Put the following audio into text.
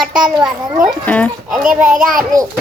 പറഞ്ഞു. എന്റെ പേര് അനി.